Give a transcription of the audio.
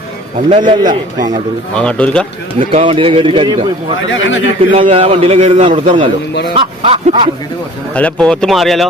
അല്ല അല്ല അല്ല, മാങ്ങാട്ടൂർ. മാങ്ങാട്ടൂർക്ക. നിൽക്കാൻ വണ്ടിയിലെ കയറി പിന്നെ ആ വണ്ടിയിലെ കയറി നടത്തിറങ്ങാലോ. അല്ല, പോത്ത് മാറിയാലോ?